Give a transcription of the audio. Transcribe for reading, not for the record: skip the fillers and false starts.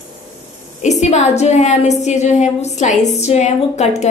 इसके बाद जो है हम इससे जो है वो स्लाइस जो है वो कट कर।